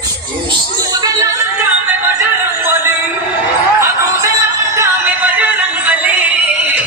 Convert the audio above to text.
कूद लंका में बजरंग बली, कूद लंका में बजरंग बली।